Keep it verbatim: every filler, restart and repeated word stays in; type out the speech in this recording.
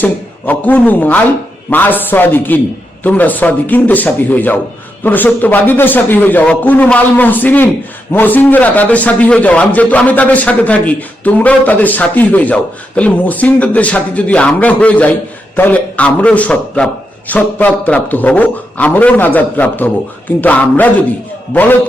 অকুনু মাল মা সাদিকিন, তোমরা সাদিকিনদের সাথী হয়ে যাও, তোমরা সত্যবাদীদের সাথী হয়ে যাও। অকুনু মাল মুহসিনিন, মুহসিনরা তাদের সাথী হয়ে যাও। আমি যেহেতু আমি তাদের সাথে থাকি, তোমরাও তাদের সাথী হয়ে যাও। তাহলে মুহসিনদের সাথী যদি আমরা হয়ে যাই, তাহলে আমরাও সৎপ্রাপ্ত সৎপথ প্রাপ্ত হব, আমরাও নাজাত প্রাপ্ত হব। কিন্তু আমরা যদি বলত।